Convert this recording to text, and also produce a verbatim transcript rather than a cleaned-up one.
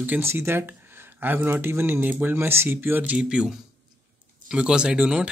You can see that I have not even enabled my C P U or G P U because I do not